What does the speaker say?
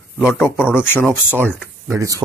Lot of production of salt, that is.